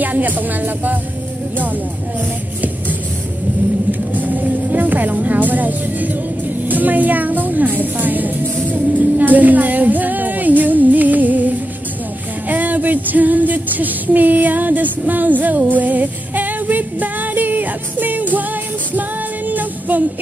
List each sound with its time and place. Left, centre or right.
0.0 s music: right
4.1 s vehicle: right
6.7 s music: right
18.9 s female singing: right